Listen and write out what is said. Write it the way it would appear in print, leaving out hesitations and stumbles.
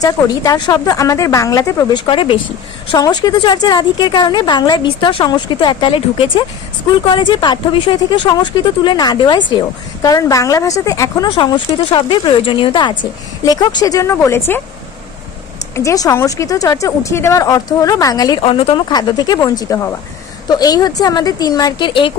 করি, তার শব্দ আমাদের বাংলাতে প্রবেশ করে বেশি। সংস্কৃত চর্চার আধিক্যের কারণে বাংলায় বিস্তর সংস্কৃত এককালে ঢুকেছে। স্কুল কলেজে পাঠ্য বিষয় থেকে সংস্কৃত তুলে না দেওয়াই শ্রেয়, কারণ বাংলা ভাষাতে এখনও সংস্কৃত শব্দের প্রয়োজনীয়তা আছে। লেখক সেজন্য বলেছে যে সংস্কৃত চর্চা উঠিয়ে দেওয়ার অর্থ হলো বাঙালির অন্যতম খাদ্য থেকে বঞ্চিত হওয়া। তো এই হচ্ছে আমাদের 3 মার্কের এই।